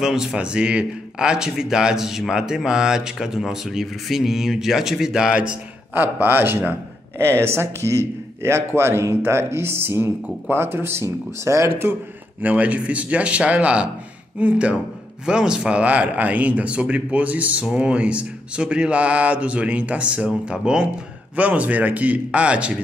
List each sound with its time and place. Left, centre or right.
0.0 s speech: centre
5.9 s a man's voice: right
12.4 s a man's voice: right
15.8 s a man's voice: right